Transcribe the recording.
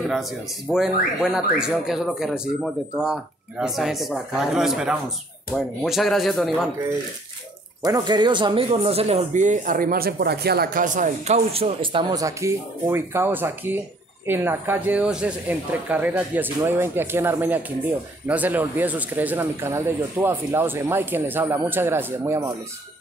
Gracias. Buena atención, que eso es lo que recibimos de toda esta gente por acá. Aquí lo esperamos. Bueno, muchas gracias, don Iván. Okay. Bueno, queridos amigos, no se les olvide arrimarse por aquí a la Casa del Caucho. Estamos aquí, ubicados aquí en la calle 12, entre carreras 19 y 20, aquí en Armenia, Quindío. No se les olvide suscribirse a mi canal de YouTube, Afilados de Mike, quien les habla. Muchas gracias, muy amables.